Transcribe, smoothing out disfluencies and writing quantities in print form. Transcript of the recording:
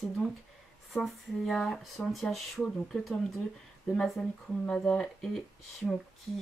C'est donc Saintia Show, donc le tome 2 de Masami Kurumada et Shimoki.